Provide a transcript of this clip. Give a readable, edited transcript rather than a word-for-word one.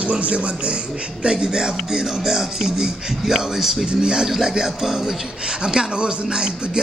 I want to say one thing. Thank you, Val, for being on Val TV. You're always sweet to me. I just like to have fun with you. I'm kind of hoarse tonight, but.